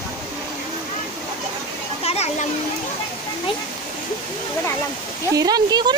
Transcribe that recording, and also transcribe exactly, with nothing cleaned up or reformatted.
Ka dalam. Hai. Ke dalam. Kiran ki.